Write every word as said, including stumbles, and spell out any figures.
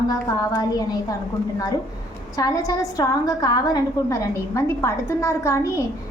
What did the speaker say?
కావాలి అని అయితే అనుకుంటున్నారు. చాలా చాలా స్ట్రాంగ్గా కావాలనుకుంటున్నారండి. ఇబ్బంది పడుతున్నారు కానీ.